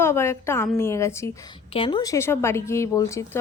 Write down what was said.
আবার একটা আম নিয়ে গেছি, কেন সেসব বাড়ি গিয়েই বলছি। তো।